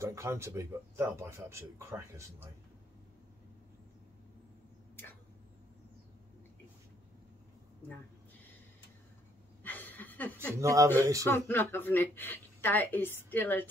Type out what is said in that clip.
Don't claim to be, but they are both absolute crackers, aren't they? No. She's not having it, is she? I'm not having it. That is still a